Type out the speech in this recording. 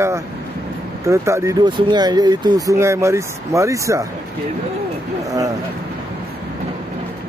Terletak di dua sungai, iaitu Sungai Marisa.